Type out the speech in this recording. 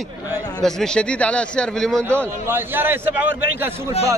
بس مش شديد على السعر في اليومين دول. والله يا ريس 47 كان السوق الفاضي.